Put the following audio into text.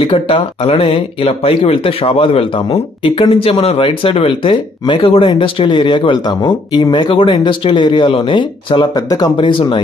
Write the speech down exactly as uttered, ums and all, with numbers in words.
ఎలికట్ట, అలానే ఇలా పైకి వెళ్తే షాబాద్ వెళ్తాము. ఇక్కడ నుంచే మనం రైట్ సైడ్ వెళ్తే మేకగూడ ఇండస్ట్రియల్ ఏరియాకి వెళ్తాము. ఈ మేకగూడ ఇండస్ట్రియల్ ఏరియాలోనే చాలా పెద్ద కంపెనీస్ ఉన్నాయి.